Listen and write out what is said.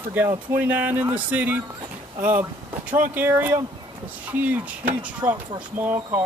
Per gallon, 29 in the city. Trunk area is huge, huge trunk for a small car.